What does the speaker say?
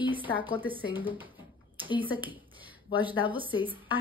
Está acontecendo isso aqui. Vou ajudar vocês a